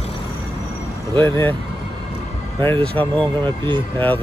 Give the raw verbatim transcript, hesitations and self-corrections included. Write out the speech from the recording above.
Rrini, merrni diçka me hongër, me pi edhe.